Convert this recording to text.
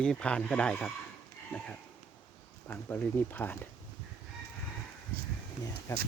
นิพพานก็ได้ครับ นะครับ ปางปรินิพพาน เนี่ยครับ